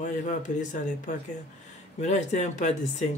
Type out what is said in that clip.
Moi, je vais appeler ça les packs. Hein. Maintenant, j'étais un pack de 5.